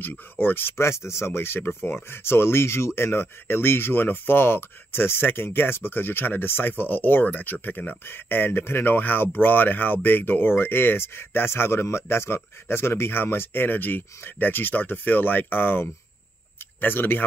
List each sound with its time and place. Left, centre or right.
0.0 s speech: left